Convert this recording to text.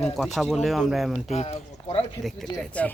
কথা বলেও আমরা এমনটি দেখতে পেয়েছি।